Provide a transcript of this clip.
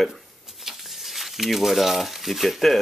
You'd get this.